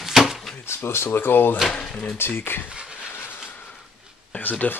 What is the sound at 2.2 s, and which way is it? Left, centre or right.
Speech, left.